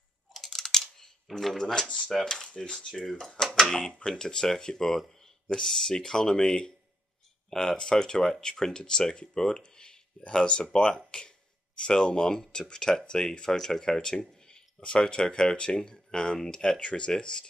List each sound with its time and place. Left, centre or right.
0.3 s computer keyboard: centre
0.7 s typing: centre
1.3 s speech: centre
2.9 s speech: centre
11.1 s a sound: centre
11.8 s speech: left